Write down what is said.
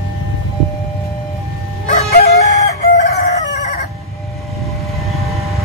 (no speech)